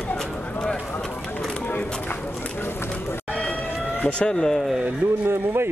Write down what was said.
ما شاء الله اللون مميز.